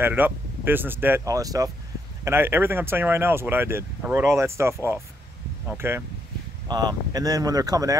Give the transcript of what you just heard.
Add it up, business debt, all that stuff. And everything I'm telling you right now is what I did. I wrote all that stuff off, okay? And then when they're coming